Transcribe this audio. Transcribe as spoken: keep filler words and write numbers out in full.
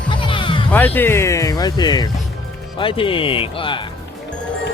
화이팅! 화이팅! 화이팅! 와.